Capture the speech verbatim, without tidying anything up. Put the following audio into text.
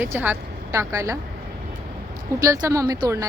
चहात टाकायला. कुठलचा मम्मी तोडणार?